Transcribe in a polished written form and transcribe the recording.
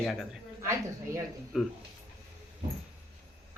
ಹಾಗಾದರೆ. ಆಯ್ತು ಸರ್, ಹೇಳ್ತೀನಿ. ಹ್ಞೂ.